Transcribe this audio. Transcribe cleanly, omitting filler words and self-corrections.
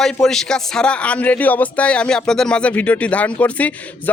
পরিষ্কার ছাড়া আনরেডি অবস্থায় আমি আপনাদের মাঝে ভিডিওটি ধারণ করছি।